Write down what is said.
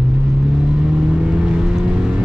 (no speech)